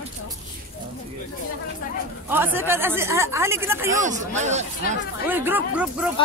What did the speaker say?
Oh, halik na kayo. Uy, group, group, group.